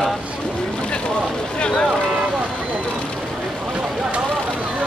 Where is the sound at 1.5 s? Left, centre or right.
Left.